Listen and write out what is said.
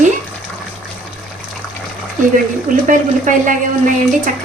ఇదిగోండి ఉల్లిపాయలు ఉల్లిపాయలాగే ఉన్నాయండి. చక్కగా.